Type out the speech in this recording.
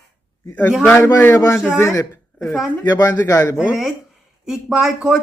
Nihal Galiba yabancı Nurşen. Zeynep. Evet, Efendim? yabancı galiba o. Evet. İkbal Koç.